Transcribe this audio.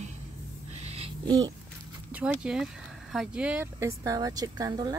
Y yo ayer estaba checándolas.